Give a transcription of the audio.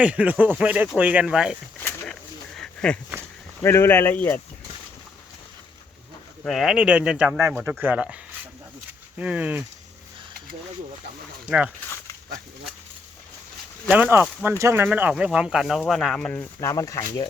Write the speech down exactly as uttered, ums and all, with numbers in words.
ไม่รู้ไม่ได้คุยกันไว้ ไม่รู้รายละเอียด แหมนี่เดินจนจำได้หมดทุกเครือละ อืม เดินแล้วอยู่ประจำไม่ได้ เนอะ ไป แล้วมันออกมันช่วงนั้นมันออกไม่พร้อมกันเนาะเพราะว่าน้ำมันน้ำมันขังเยอะ